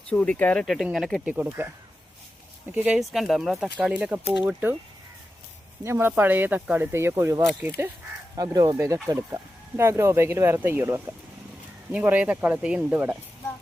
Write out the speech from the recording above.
ചൂടിക്കയറിട്ടിട്ട് ഇങ്ങനെ കെട്ടിക്കൊടുക്കുക. എനിക്ക് ഗൈസ് കണ്ടോ, നമ്മളെ തക്കാളിയിലൊക്കെ പൂവിട്ടു. ഇനി നമ്മളെ പഴയ തക്കാളി തയ്യൊക്കെ ഒഴിവാക്കിയിട്ട് ആ ഗ്രോ ബാഗൊക്കെ എടുക്കാം. എന്നിട്ട് ആ ഗ്രോ ബാഗിൽ വേറെ തയ്യോട് വെക്കാം. ഇനി കുറേ തക്കാളി തൈ ഉണ്ട് ഇവിടെ.